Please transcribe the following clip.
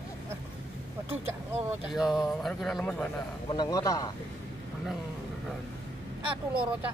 Waduh, Cak, loro, Cak. Iya, baru kira lemes mana? Meneng ta? Meneng. Aduh, loro, Cak.